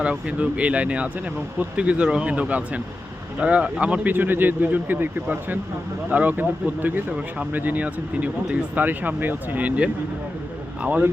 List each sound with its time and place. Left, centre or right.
0.0 s speech: centre